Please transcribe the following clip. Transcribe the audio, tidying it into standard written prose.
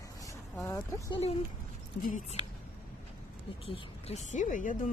Трахеліум. Дивіться, який красивий. Я думаю,